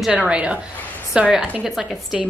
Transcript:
Generator. So I think it's like a steam